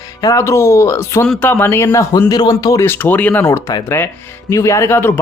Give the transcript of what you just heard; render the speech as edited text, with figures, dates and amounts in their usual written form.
ಯಾರಾದರೂ ಸ್ವಂತ ಮನೆಯನ್ನ ಹೊಂದಿರುವಂಥವ್ರು ಈ ಸ್ಟೋರಿಯನ್ನ ನೋಡ್ತಾ ಇದ್ರೆ, ನೀವು ಯಾರಿಗಾದ್ರೂ.